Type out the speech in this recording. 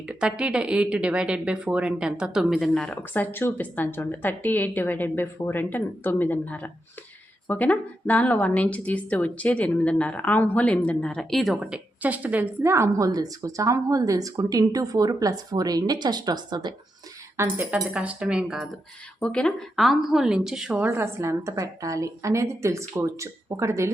38 divided by 4 అంటే ఎంత? 9.5. ఒకసారి చూపిస్తాను చూడండి. 38 divided by 4 అంటే 9.5. ఓకేనా? దానిలో 1 ఇంచ్ తీస్తే వచ్చేది 8.5. Arm hole 8.5. ఇది ఒకటి. చెస్ట్ తెలిసిందే, ఆమ్ హోల్ తెలుసుకోవచ్చు. ఆమ్ హోల్ తెలుసుకుంటే ఇంటూ 4 ప్లస్ 4 వేయండి, చెస్ట్ వస్తుంది. అంతే, పెద్ద కష్టమేం కాదు. ఓకేనా? ఆమ్ హోల్ నుంచి షోల్డర్ అసలు ఎంత పెట్టాలి అనేది తెలుసుకోవచ్చు. ఒకటి.